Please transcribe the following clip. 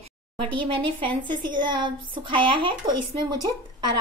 but ये मैंने fan से सुखाया है तो इसमें मुझे